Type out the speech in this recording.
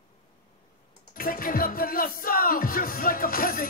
Taking nothing less. You just like a peasant.